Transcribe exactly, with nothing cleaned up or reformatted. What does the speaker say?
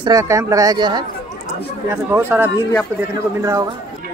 इस तरह का कैंप लगाया गया है। यहाँ पे बहुत सारा भीड़ भी आपको देखने को मिल रहा होगा।